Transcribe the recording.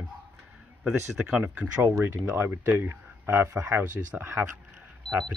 But this is the kind of control reading that I would do for houses that have